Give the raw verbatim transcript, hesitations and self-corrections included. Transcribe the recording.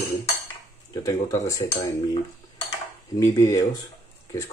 Yo tengo otra receta en, mi, en mis videos que es